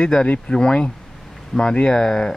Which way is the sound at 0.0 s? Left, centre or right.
Left.